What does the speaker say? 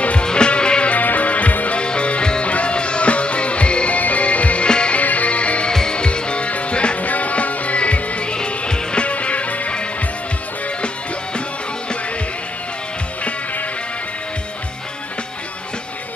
Back on me. Back on me. Don't turn away. Don't turn away.